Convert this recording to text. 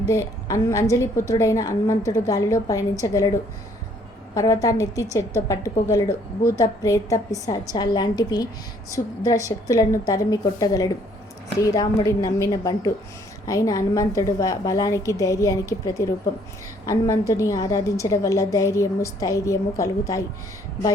అంజలిపుత్రుడైన హనుమంతుడు గాలిలో పయనించగలడు. పర్వతాన్నెత్తి చేత్తో పట్టుకోగలడు. భూత ప్రేత పిశాచ లాంటివి క్షుద్ర శక్తులను తరిమి కొట్టగలడు. శ్రీరాముడి నమ్మిన బంటు అయిన హనుమంతుడు బలానికి, ధైర్యానికి ప్రతిరూపం. హనుమంతుని ఆరాధించడం వల్ల ధైర్యము, స్థైర్యము కలుగుతాయి.